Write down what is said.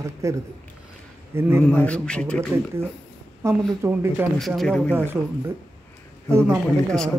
മറക്കരുത്. എന്നിരുന്നാലും അവരുടെ തെറ്റ് നമുക്ക് ചൂണ്ടിക്കാണിക്കാനുള്ള അവകാശമുണ്ട്. അത് നമ്മുടെ.